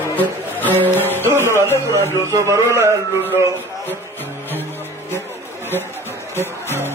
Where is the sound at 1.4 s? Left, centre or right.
Right.